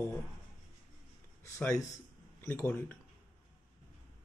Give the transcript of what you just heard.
Size, click on it.